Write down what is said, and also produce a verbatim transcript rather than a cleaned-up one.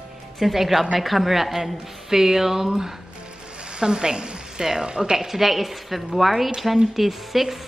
Since I grabbed my camera and film something. So, okay, today is February twenty-sixth.